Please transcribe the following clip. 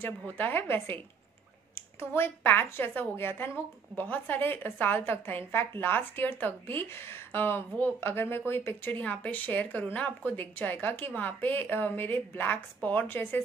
जब होता है वैसे ही। तो वो एक पैच जैसा हो गया था एंड वो बहुत सारे साल तक था। In fact last year तक भी वो, अगर मैं कोई पिक्चर यहाँ पे शेयर करूँ ना, आपको दिख जाएगा कि वहाँ पे मेरे ब्लैक स्पॉट जैसे।